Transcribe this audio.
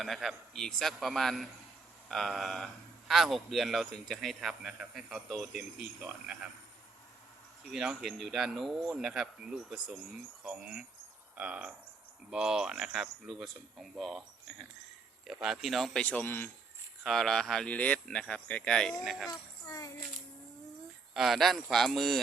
นะครับ อีกสักประมาณ5-6 เดือนเราถึงจะให้ทับนะครับ ให้เขาโตเต็มที่ก่อนนะครับ ที่พี่น้องเห็นอยู่ด้านนู้นนะครับเป็นลูกผสมของ บอนะครับ ลูกผสมของบอนะฮะเดี๋ยวพาพี่น้องไปชมคาราฮาริเลสนะครับ ใกล้ๆนะครับ ด้านขวามือ